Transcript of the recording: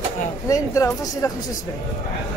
2 درهم فاصلة 75.